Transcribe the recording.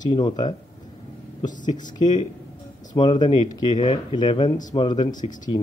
होता है, तो 6k smaller than 8k है, 11 स्मॉलर देन 16।